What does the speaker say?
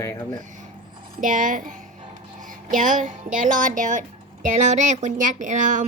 ไงครับเนี่ย เดี๋ยวรอเดี๋ยวเราได้คนยักษ์เดี๋ยวเราเอา